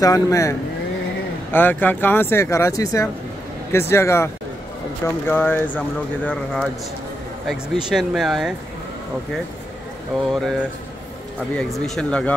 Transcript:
पाकिस्तान में कहाँ से? कराची से आप? किस जगह? Welcome guys, हम लोग इधर आज एग्जीबिशन में आए। ओके, और अभी एग्जीबिशन लगा।